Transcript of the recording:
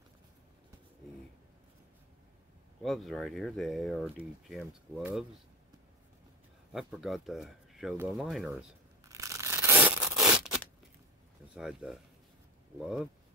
The gloves right here, the ARD Champs gloves. I forgot to show the liners inside the glove.